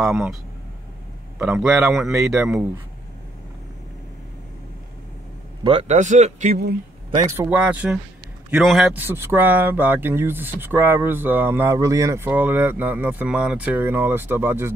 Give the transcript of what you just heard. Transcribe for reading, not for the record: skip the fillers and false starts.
5 months. But I'm glad I went and made that move. But that's it, people. Thanks for watching. You don't have to subscribe. I can use the subscribers. I'm not really in it for all of that. Nothing monetary and all that stuff. I just